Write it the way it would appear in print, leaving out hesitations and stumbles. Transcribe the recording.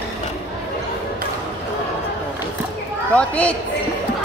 Totit!